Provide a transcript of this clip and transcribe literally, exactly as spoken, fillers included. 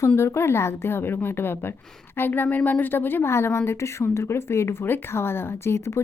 সুন্দর করে লাগতে হবে, এরকম একটা ব্যাপার। আর গ্রামের মানুষরা বোঝে ভালো মন্দ একটু সুন্দর করে পেট ভরে খাওয়া দাওয়া, যেহেতু।